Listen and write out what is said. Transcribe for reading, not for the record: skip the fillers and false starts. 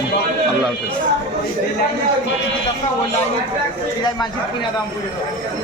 আল্লাহ হাফেজ। ওই লাইনে প্রায় মানুষের কিনা দাম।